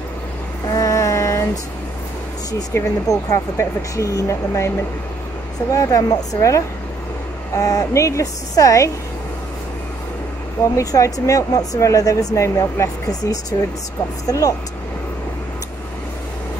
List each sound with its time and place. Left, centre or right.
0.7 s female singing: left
2.7 s speech: left
3.1 s speech: left
10.8 s speech: left